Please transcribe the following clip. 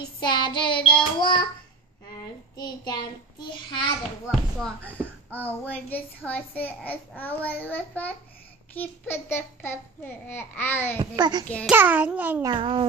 Sat in the wall. Humpty Dumpty had a waffle. Oh, when this horse is always with us, keep the pepper out of the gate. No.